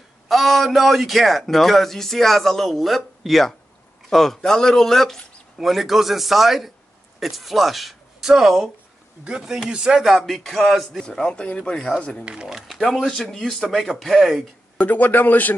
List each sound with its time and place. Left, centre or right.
0.3 s speech: centre
11.1 s speech: centre
12.4 s speech: centre
12.7 s speech: centre
14.8 s speech: left